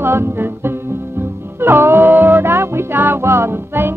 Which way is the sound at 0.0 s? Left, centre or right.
Right.